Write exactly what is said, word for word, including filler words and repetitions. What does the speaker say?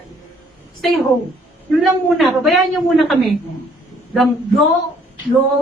Stay home. Yun lang muna. Pabayaan niyo muna kami. The law, law.